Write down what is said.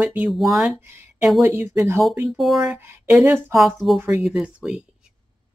What you want and what you've been hoping for, it is possible for you this week.